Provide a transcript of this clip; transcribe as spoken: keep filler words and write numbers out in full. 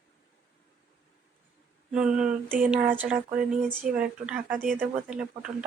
নুন হলুদ দিয়ে নাড়াচাড়া করে নিয়েছি। এবার একটু ঢাকা দিয়ে দেবো, তাহলে পটলটা।